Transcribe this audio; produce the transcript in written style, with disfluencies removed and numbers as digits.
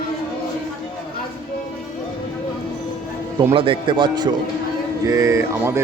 তোমরা দেখতে পাচ্ছ যে আমাদের।